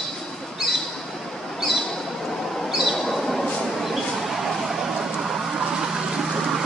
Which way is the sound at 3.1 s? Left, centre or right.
Centre.